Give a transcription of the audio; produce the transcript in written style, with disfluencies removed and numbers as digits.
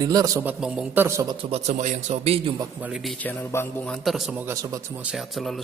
Dealer, Sobat Bang Bungter, sobat-sobat semua yang sobi, jumpa kembali di channel Bang Bung Hunter. Semoga sobat semua sehat selalu.